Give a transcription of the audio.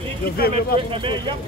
Ki pèmèt ke, enben, y ap.